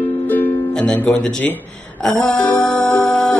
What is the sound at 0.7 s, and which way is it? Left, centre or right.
A man's voice, centre.